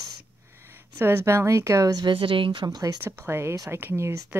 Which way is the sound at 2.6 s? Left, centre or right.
Right.